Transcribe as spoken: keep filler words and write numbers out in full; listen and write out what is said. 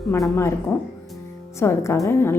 மணமாக இருக்கும். ஸோ அதுக்காக நல்லா.